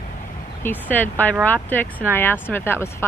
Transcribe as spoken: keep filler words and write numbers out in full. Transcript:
He said fiber optics, and I asked him if that was